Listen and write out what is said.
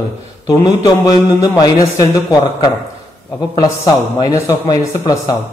99-ൽ നിന്ന് -2 കുറക്കണം, അപ്പൊ പ്ലസ് ആവും, minus of minus plus ആവും.